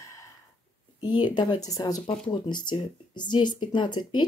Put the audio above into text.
И давайте сразу по плотности. Здесь 15 петель.